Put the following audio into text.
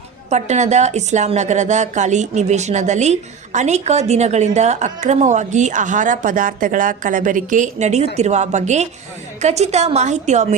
ಪಟ್ಟಣದ ಇಸ್ಲಾಂ ನಗರದ ಖಾಲಿ ನಿವೇಶನದಲ್ಲಿ ಅನೇಕ ದಿನಗಳಿಂದ ಅಕ್ರಮವಾಗಿ ಆಹಾರ ಪದಾರ್ಥಗಳ ಕಲಬೆರಕೆ ನಡೆಯುತ್ತಿರುವ ಬಗ್ಗೆ ಖಚಿತ ಮಾಹಿತಿಯ.